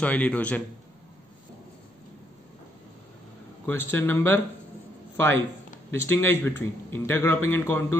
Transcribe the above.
Soil erosion. Question number 5. Distinguish between intercropping and contour.